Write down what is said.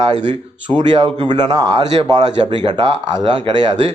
இது சூர்யாவுக்கு வில்லனா ஆர்ஜே பாலாஜி அப்படின்னு கேட்டால் அதுதான் கிடையாது.